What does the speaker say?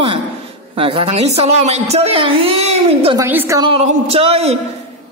À, thằng Iscano mày chơi à? Mình tưởng thằng Iscano nó không chơi.